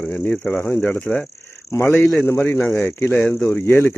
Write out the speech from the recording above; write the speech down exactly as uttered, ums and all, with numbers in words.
நீர் தடாகம். இந்த இடத்துல மலையில் இந்த மாதிரி நாங்கள் கீழே இருந்து ஒரு ஏழு.